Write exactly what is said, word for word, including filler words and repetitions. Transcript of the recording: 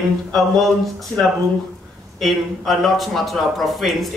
In uh, Mount Sinabung in uh, North Sumatra province.